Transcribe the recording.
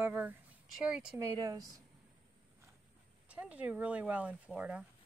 However, cherry tomatoes tend to do really well in Florida.